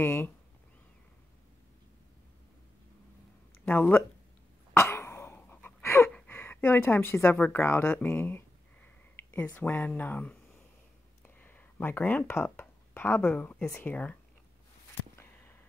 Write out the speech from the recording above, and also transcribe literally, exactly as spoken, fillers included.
Me. Now look, the only time she's ever growled at me is when um, my grandpup, Pabu, is here.